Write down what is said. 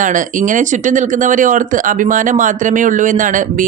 ഇങ്ങനെ ചുറ്റും നിൽക്കുന്നവരെ ഓർത്ത് അഭിമാനം മാത്രമേ ഉള്ളൂ എന്നാണ്.